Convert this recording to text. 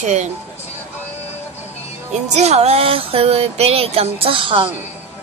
存，然之後咧，佢會俾你撳執行。